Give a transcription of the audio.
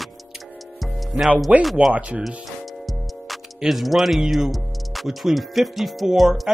Now, Weight Watchers is running you between 54.